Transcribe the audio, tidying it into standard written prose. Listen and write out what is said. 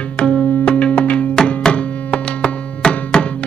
(no speech)